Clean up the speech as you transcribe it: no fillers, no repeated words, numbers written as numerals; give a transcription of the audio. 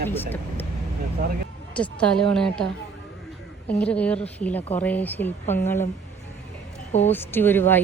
ഇഷ്ടപ്പെട്ടു. സ്ഥലമാണ് കേട്ടോ. ഭയങ്കര വേറൊരു ഫീലാണ്. കുറേ ശില്പങ്ങളും പോസിറ്റീവ് ഒരു.